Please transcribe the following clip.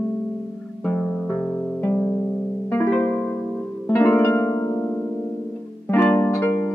(no speech)